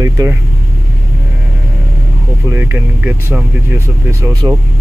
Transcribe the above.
Later. Hopefully I can get some videos of this also.